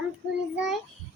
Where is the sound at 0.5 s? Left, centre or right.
Centre.